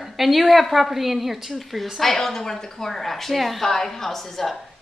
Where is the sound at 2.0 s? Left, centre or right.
Centre.